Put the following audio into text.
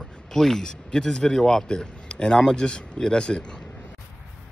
Please get this video out there. And I'ma just, yeah, that's it.